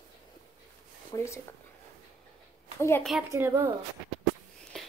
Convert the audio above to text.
What is it? Oh yeah, Captain Above.